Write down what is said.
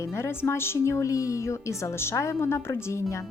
Контейнери, змащені олією, і залишаємо на бродіння.